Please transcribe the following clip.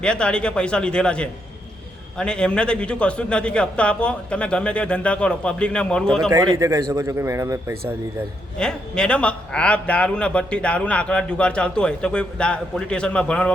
2 તારીખે પૈસા લીધેલા છે અને એમને તો બીજું કશું જ નથી કે હપ્તા આપો, તમે ગમે તે ધંધા કરો, પબ્લિકને મળવું હોય તો મળે. તમે કઈ રીતે કહી શકો છો કે મેડમે પૈસા લીધા છે? હે મેડમ, આ દારૂના ભઠ્ઠી, દારૂના આંકડા જુગાર ચાલતો હોય તો કોઈ પોલીસ સ્ટેશનમાં ભરણ.